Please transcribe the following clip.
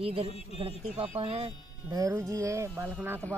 इधर गणपति पापा हैं, भैरू जी है, बालकनाथ।